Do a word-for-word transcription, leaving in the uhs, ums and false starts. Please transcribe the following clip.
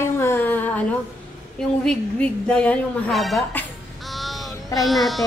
Yung uh, ano, yung wig-wig na yan, yung mahaba. Try natin.